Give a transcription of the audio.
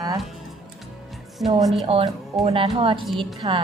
No neonatal teeth ค่ะ